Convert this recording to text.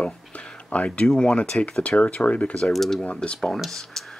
I do want to take the territory because I really want this bonus.